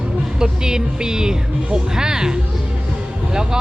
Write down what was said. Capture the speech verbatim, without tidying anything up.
ตรุษจีนปี หกสิบห้า แล้วก็